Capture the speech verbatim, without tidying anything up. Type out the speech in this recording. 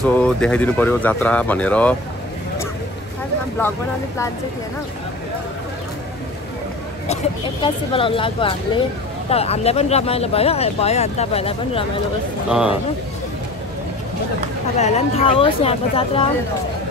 So देखाइदिनु पर्यो जात्रा भनेर। खासमा भ्लग बनाउने प्लान चाहिँ थिएन, एक्कासी बनाउनु लाग्यो हामीले। त हामीलाई पनि रमाइलो भयो भयो अनि तपाईँहरूलाई पनि रमाइलो होस्, तपाईँहरूलाई पनि थाहा होस् यहाँको जात्रा।